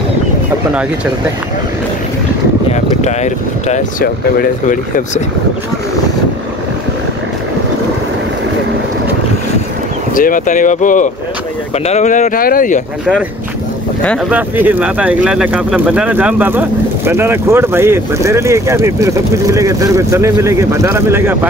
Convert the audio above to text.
अपन आगे चलते हैं। यहाँ पे टायर शॉप है बड़े से बड़ी सबसे। जय माता दी बापू। भंडारा भंडारा उठा रहा है। भंडारा माता इंग्लैंड का अपना भंडारा जाम बाबा, भंडारा खोड़ भाई, तेरे लिए क्या नहीं, तेरे सब कुछ मिलेगा, तेरे को चने मिलेंगे, भंडारा मिलेगा।